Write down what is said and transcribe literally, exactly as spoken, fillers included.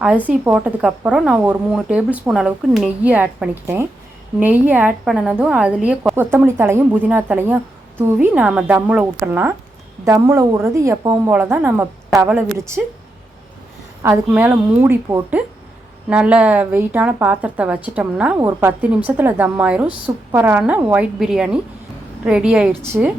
அரிசி போட்டதுக்கப்புறம் நான் ஒரு மூணு டேபிள் ஸ்பூன் அளவுக்கு நெய் ஆட் பண்ணிக்கிட்டேன். நெய் ஆட் பண்ணினதும் அதுலேயே கொத்தமல்லி தலையும் புதினா தலையும் தூவி நாம் தம்மில் விட்டுறலாம். தம்மில் விட்றது எப்பவும் போல தான். நம்ம தவளை விரித்து அதுக்கு மேலே மூடி போட்டு நல்ல வெயிட்டான பாத்திரத்தை வச்சிட்டோம்னா ஒரு பத்து நிமிஷத்தில் தம் ஆயிரும். சூப்பரான ஒயிட் பிரியாணி ரெடி ஆயிடுச்சு.